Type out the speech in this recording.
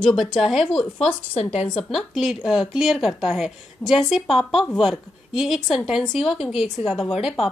जो बच्चा है वो फर्स्ट सेंटेंस अपना क्लियर करता है। जैसे पापा वर्क, ये एक सेंटेंस ही हुआ क्योंकि एक से ज्यादा वर्ड है।